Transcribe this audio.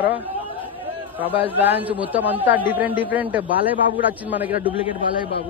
Prabhas fans మొత్తం అంతా different different. Balayya Babu కూడా వచ్చింది మన దగ్గర, డూప్లికేట్ బాలయ్య బాబు.